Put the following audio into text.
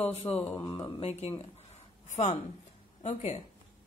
Also making fun. Okay.